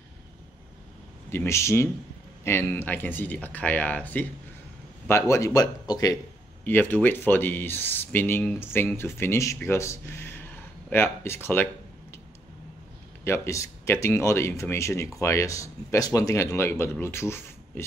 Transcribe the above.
The machine, and I can see the Acaia, see? But okay, you have to wait for the spinning thing to finish because yeah, it's collect. Yep, it's getting all the information it requires. That's one thing I don't like about the Bluetooth.